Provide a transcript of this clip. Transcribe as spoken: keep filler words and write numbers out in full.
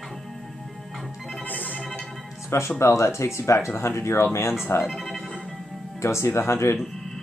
Special bell that takes you back to the hundred-year-old man's hut. Go see the hundred.